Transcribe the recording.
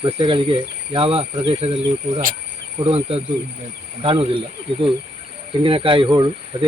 ಮತ್ಸ್ಯಗಳಿಗೆ ಯಾವ ಪ್ರದೇಶದಲ್ಲಿಯೂ ಕೂಡ ಕೊಡುವಂಥದ್ದು ಕಾಣುವುದಿಲ್ಲ. ಇದು ತೆಂಗಿನಕಾಯಿ ಹೋಳು. ಅದೇ.